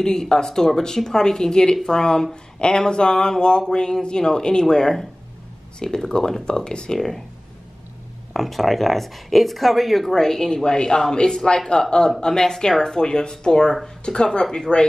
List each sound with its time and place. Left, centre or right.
0.0 s speech: centre
7.0 s speech: centre
8.3 s speech: centre; by 14.6 s left